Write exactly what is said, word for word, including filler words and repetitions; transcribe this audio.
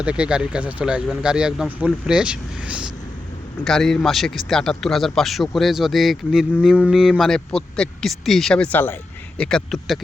দেখে গাড়ির কাছে চলে আসবেন। গাড়ি একদম ফুল ফ্রেশ। গাড়ির মাসে কিস্তি আটাত্তর হাজার পাঁচশো করে, যদি নিউনি মানে প্রত্যেক কিস্তি হিসাবে চালায় একাত্তরটা।